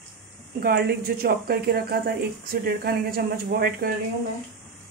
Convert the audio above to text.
Garlic जो chop करके रखा था 1 से 1.5 खाने का चम्मच, वो ऐड कर रही हूँ मैं।